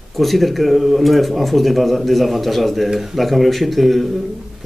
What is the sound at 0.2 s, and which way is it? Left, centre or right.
Speech, centre.